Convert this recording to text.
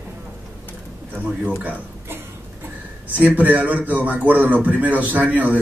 Estamos equivocados. Siempre, Alberto, me acuerdo en los primeros años de